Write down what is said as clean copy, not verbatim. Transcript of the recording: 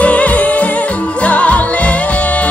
Darling.